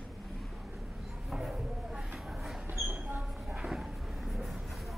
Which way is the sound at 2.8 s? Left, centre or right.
Right.